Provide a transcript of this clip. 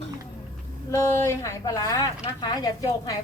เลยไหปลาร้านะคะ อย่าโจกไห